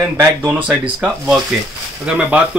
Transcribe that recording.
And back दोनों side इसका work है। अगर मैं बात करूँ।